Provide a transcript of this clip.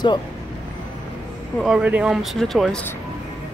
So, we're already almost to the toys.